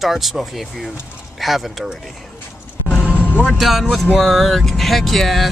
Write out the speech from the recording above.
Start smoking if you haven't already. We're done with work. Heck yeah.